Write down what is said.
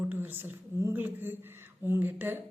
To yourself. உங்களுக்கு உங்ககிட்ட.